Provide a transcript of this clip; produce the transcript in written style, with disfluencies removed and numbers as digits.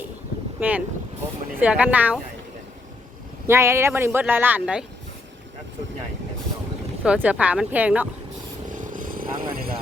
แม่น เสื้อกันหนาว ใหญ่อันนี้ได้บ่นี่เบิดหลายล้านได้ จัดชุดใหญ่เลยพี่น้อง ตัวเสื้อผ้ามันแพงเนาะ ทั้งอันนี้ก็